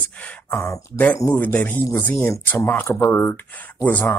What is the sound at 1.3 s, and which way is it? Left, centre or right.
Speech, left.